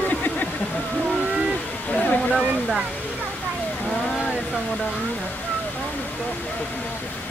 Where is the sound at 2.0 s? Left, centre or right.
Left.